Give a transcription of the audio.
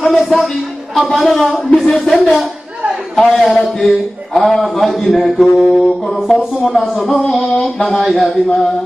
Xamɛ saxi, a fa naxa mise sende. A yarate, a xa ginɛ to, kɔnɔ force mu na sɔnɔn, naxa yaabima.